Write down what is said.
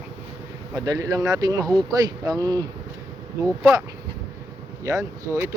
Madali lang nating mahukay ang lupa. Yan. So ito.